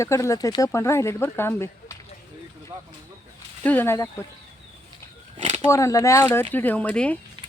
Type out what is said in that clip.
कडलंच आहे तर पण राहिलेत बरं का आंबे. तुझं नाही दाखवत, पोरांना नाही आवडत व्हिडिओमध्ये.